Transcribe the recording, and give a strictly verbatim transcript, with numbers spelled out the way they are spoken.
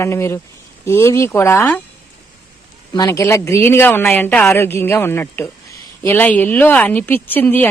మీరు ఏవి కూడా మనకి ఇలా గ్రీన్గా ఉన్నాయంటే ఆరోగ్యంగా ఉన్నట్టు. ఇలా ఎల్లో అనిపించింది.